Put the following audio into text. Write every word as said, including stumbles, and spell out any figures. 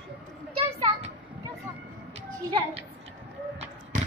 Comme ça, comme ça. Tu l'as.